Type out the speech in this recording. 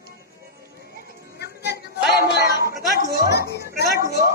अरे माया प्रकट हो, प्रकट हो।